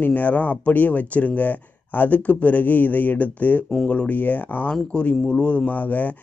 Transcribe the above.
மணி நேரம் அப்படியே வச்சிருங்க. அதுக்கு பிறகு இதை எடுத்து உங்களுடைய ஆண்குறி முழுவதுமாக.